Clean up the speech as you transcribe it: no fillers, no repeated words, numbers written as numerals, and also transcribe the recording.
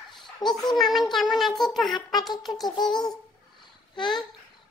দেখি মামান কেমন আছে, একটু হাত পাটা একটু টিপে দিই। হ্যাঁ।